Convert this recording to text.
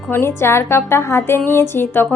যখনই চার কাপটা হাতে নিয়েছি তখন।